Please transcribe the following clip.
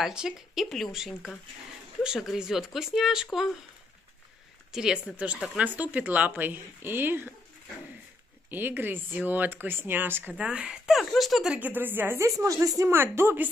Пальчик и Плюшенька. Плюша грызет вкусняшку. Интересно, тоже так наступит лапой и грызет вкусняшка, да? Так, ну что, дорогие друзья, здесь можно снимать до